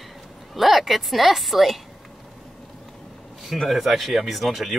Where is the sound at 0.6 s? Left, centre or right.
Centre.